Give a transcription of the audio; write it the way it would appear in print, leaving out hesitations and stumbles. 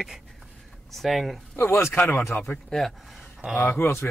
Staying. It was kind of on topic. Yeah. Who else we